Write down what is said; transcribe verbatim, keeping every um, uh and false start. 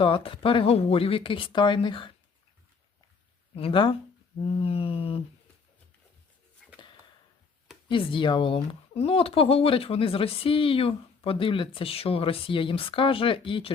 Переговорів якихось тайних. Да? М. І з дьяволом. Ну, от поговорять вони з Росією, подивляться, що Росія їм скаже, і через.